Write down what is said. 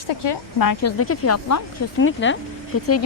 Merkezdeki fiyatlar kesinlikle Fethiye.